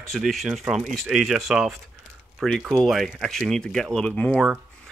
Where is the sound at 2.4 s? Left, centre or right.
Centre.